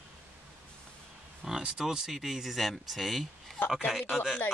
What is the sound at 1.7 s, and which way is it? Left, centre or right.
Speech, centre.